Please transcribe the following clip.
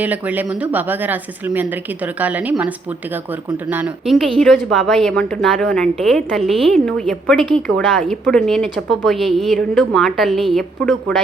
వీడియోలోకి వెళ్లే ముందు బాబాగారి ఆశీస్సులు మీ అందరికీ దొరకాలని మనస్ఫూర్తిగా కోరుకుంటున్నాను. ఇంకా ఈరోజు బాబా ఏమంటున్నారు అని అంటే, తల్లి నువ్వు ఎప్పటికీ కూడా ఇప్పుడు నేను చెప్పబోయే ఈ రెండు మాటల్ని ఎప్పుడూ కూడా